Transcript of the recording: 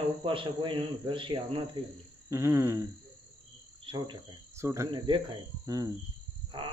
ઉપાસક હોય ને એનું દર્શી આમાં થઈ જાય. 100%. 100%. તમને દેખાય.